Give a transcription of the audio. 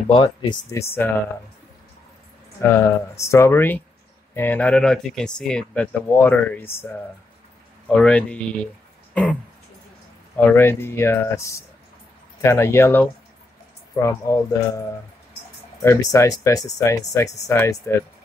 Bought is this strawberry, and I don't know if you can see it, but the water is already kind of yellow from all the herbicides, pesticides, insecticides that